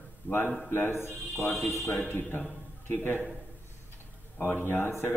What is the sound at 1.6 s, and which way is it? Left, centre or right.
Speech, left.